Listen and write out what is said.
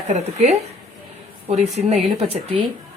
வதக்கிறதுக்கு ஒரு சின்ன இழுப்பச்சட்டி.